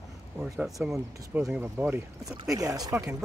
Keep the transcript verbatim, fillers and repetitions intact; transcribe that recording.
Or is that someone disposing of a body? That's a big ass fucking bird.